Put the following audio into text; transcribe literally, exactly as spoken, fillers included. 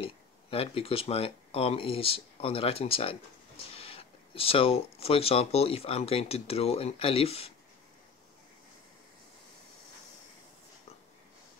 Right, because my arm is on the right hand side. So for example, if I'm going to draw an alif,